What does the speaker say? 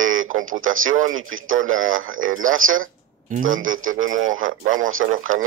Computación y pistola láser, donde vamos a hacer los carnets.